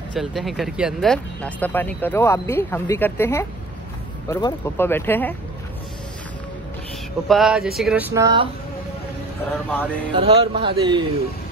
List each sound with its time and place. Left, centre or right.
0.1 s speech: centre
7.2 s speech: centre
9.7 s speech: centre
10.1 s speech: centre